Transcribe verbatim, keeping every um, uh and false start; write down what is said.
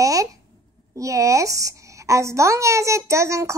Yes, as long as it doesn't.